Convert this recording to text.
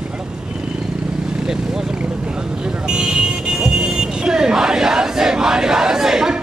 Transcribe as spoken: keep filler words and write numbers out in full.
மாநில அரசே, மாநில அரசே.